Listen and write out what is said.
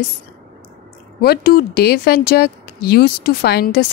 What do Dave and Jack use to find the